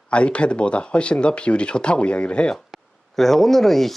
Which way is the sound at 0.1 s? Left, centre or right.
Left.